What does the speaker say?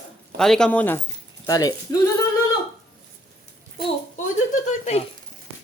Tali ka muna. Tali. Lolo, lolo, lolo. Oh, ito, ito, ito, ito.